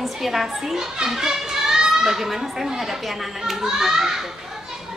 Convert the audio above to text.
Inspirasi untuk bagaimana saya menghadapi anak-anak di rumah gitu.